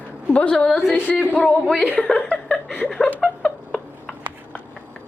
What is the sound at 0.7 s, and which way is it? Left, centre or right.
Speech, centre.